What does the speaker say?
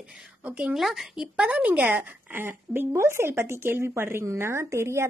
ஓகேங்களா? இப்போதான் நீங்கள் பிக் போல் சேல் பற்றி கேள்விப்படுறீங்கன்னா தெரியாத.